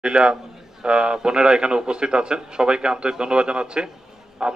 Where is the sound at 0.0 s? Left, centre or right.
Right.